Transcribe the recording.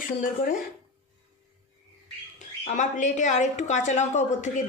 সুন্দর করে। আমার প্লেটে আর একটু কাঁচা লঙ্কা ওপর থেকে।